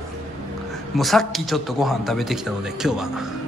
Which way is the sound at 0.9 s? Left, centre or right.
Centre.